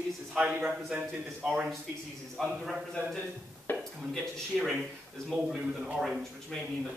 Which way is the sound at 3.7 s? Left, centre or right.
Left.